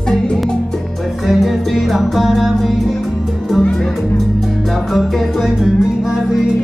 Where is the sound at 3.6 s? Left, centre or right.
Centre.